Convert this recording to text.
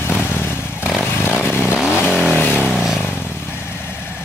(no speech)